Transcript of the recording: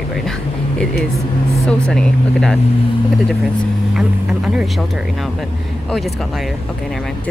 Right now, it is so sunny. Look at that. Look at the difference. I'm under a shelter right now, but oh, it just got lighter. Okay, never mind.